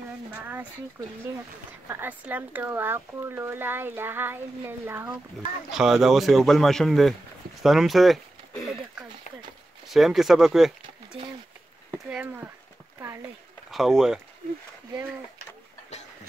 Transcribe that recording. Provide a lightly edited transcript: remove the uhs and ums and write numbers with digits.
والمعاصي كلها وأسلمت وأقول لا إله إلا الله. ښه، دا اوس یو بل ماشوم دی، ستا نوم څه دی؟ سیم کې سبق وې؟ دویمه پاڼې. ښه، ووایه. دویمه.